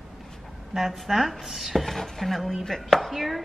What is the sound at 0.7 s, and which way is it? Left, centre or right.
Speech, centre.